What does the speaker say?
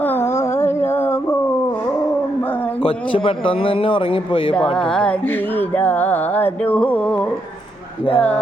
കൊച്ചു പെട്ടെന്ന് തന്നെ ഉറങ്ങിപ്പോയി പാട്ട്. ദാദി ദാദോ.